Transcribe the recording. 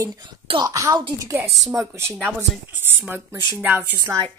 God, how did you get a smoke machine? That wasn't a smoke machine. That was just like.